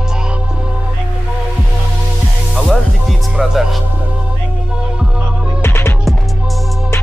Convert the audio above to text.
Alanti Beats Production.